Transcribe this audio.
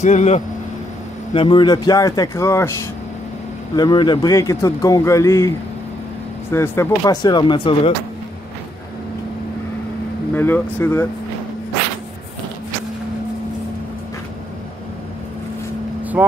Là. Le mur de pierre était croche. Le mur de briques est tout gongolé. C'était pas facile à remettre ça droit. Mais là, c'est droit. Souvent,